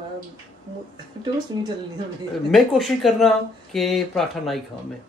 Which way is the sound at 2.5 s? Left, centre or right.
Centre.